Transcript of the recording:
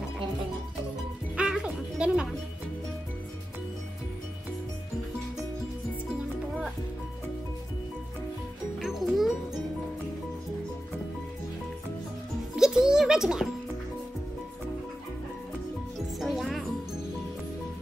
Ah, okay. Ganun na lang. So, yan po. Aking beauty regimen. So, yan.